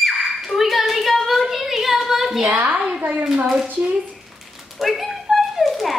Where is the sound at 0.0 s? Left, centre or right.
Centre.